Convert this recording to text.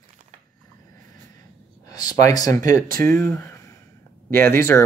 Spikes and Pit 2. Yeah, these are